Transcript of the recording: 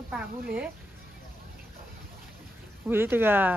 ဝံၤလံတဂၤ.